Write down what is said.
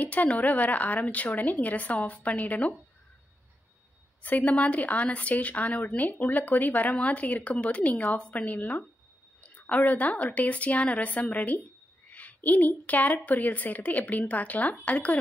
லைட்டாக நுர வர ஆரம்பித்த உடனே நீங்கள் ரசம் ஆஃப் பண்ணிடணும். ஸோ இந்த மாதிரி ஆன ஸ்டேஜ் ஆன உடனே உள்ள கொதி வர மாதிரி இருக்கும்போது நீங்கள் ஆஃப் பண்ணிடலாம். அவ்வளோதான், ஒரு டேஸ்டியான ரசம் ரெடி. இனி கேரட் பொரியல் செய்கிறது எப்படின்னு பார்க்கலாம். அதுக்கு ஒரு